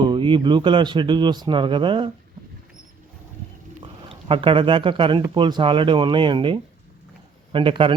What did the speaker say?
ఈ blue colour shed చూస్తున్నారు కదా, అక్కడ దాకా current poles already ఉన్నాయండి. అంటే కరెంట్.